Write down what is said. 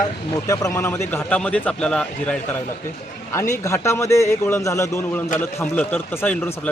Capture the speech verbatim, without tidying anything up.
मोठ्या प्रमाणामध्ये घाटामध्येच आपल्याला ही राईड करावी लागते आणि घाटामध्ये एक वळण झालं, दोन वळण झालं, थांबलं तर तसा एन्ड्युरन्स आपल्याला.